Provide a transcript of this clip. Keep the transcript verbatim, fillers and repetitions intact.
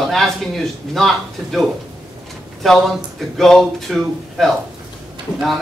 I'm asking you not to do it. Tell them to go to hell. Now, I'm